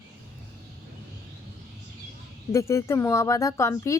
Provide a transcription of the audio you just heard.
দেখতে দেখতে মোয়া বাঁধা কমপ্লিট।